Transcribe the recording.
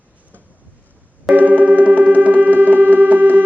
(no speech)